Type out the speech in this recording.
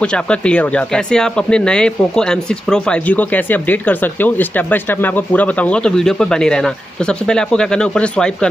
कुछ आपका क्लियर हो जाता है। कैसे आप अपने नए Poco M6 Pro 5G को कैसे अपडेट कर सकते हो, step by step मैं आपको पूरा बताऊंगा, तो वीडियो पर बने रहना। तो सबसे पहले आपको क्या करना है, ऊपर से स्वाइप करना।